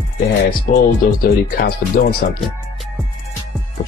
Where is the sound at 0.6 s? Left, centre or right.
Left.